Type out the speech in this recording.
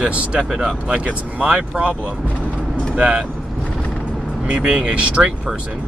To step it up. Like it's my problem that me being a straight person.